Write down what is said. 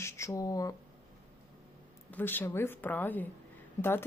Що лише ви вправі дати.